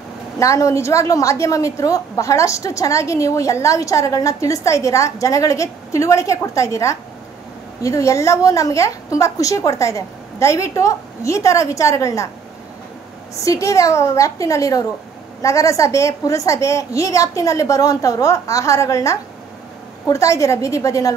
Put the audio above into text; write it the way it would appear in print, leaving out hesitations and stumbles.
ನಾನು ನಿಜವಾಗ್ಲೂ ಮಾಧ್ಯಮ ಮಿತ್ರರು ಬಹಳಷ್ಟು ಚೆನ್ನಾಗಿ ನೀವು ಎಲ್ಲ ವಿಚಾರಗಳನ್ನ ತಿಳಿಸ್ತಾ ಇದ್ದೀರಾ, ಜನಗಳಿಗೆ ತಿಳುವಳಿಕೆ ಕೊಡ್ತಾ ಇದ್ದೀರಾ. ಇದು ಎಲ್ಲವೂ ನಮಗೆ ತುಂಬ ಖುಷಿ ಕೊಡ್ತಾ ಇದೆ. ದಯವಿಟ್ಟು ಈ ಥರ ವಿಚಾರಗಳನ್ನ ಸಿಟಿ ವ್ಯಾಪ್ತಿನಲ್ಲಿರೋರು, ನಗರಸಭೆ, ಪುರಸಭೆ ಈ ವ್ಯಾಪ್ತಿನಲ್ಲಿ ಬರುವಂಥವ್ರು ಆಹಾರಗಳನ್ನ ಕೊಡ್ತಾ ಇದ್ದೀರಾ ಬೀದಿ ಬದಿನಲ್ಲಿ.